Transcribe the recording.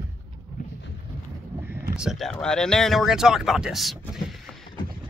Set that right in there, and then we're going to talk about this.